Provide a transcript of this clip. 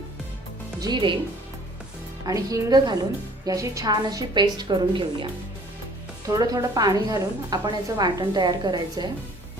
जिरे आणि हिंग घालून याची छान अशी पेस्ट करून घेऊया. थोडं थोडं पाणी घालून आपण याचं वाटण तयार करायचं आहे.